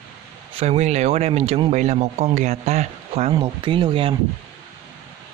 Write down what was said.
Về nguyên liệu ở đây mình chuẩn bị là một con gà ta khoảng 1 kg.